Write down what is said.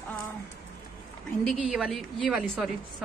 हिंदी की ये वाली सॉरी।